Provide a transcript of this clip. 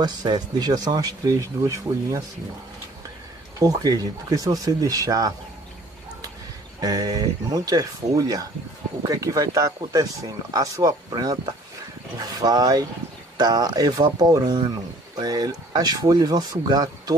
Excesso, deixa só umas três, duas folhinhas assim, ó. Por quê, gente? Porque se você deixar muitas folhas, o que é que vai estar acontecendo? A sua planta vai estar evaporando, as folhas vão sugar.